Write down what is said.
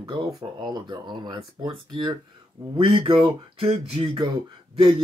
Go for all of their online sports gear. We go to GGO. There you